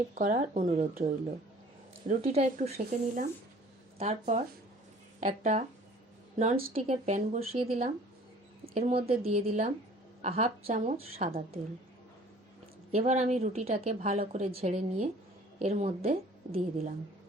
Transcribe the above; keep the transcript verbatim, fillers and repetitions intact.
করার অনুরোধ রইল। রুটিটা একটু সেঁকে নিলাম। তারপর একটা ননস্টিকের প্যান বসিয়ে দিলাম। এর মধ্যে দিয়ে দিলাম হাফ চামচ সাদা তেল। এবার আমি রুটিটাকে ভালো করে ঝেড়ে নিয়ে এর মধ্যে দিয়ে দিলাম।